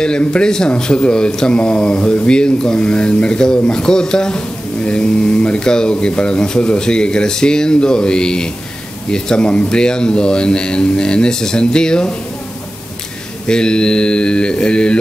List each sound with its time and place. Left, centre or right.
0.0 s speech: centre
13.5 s speech: centre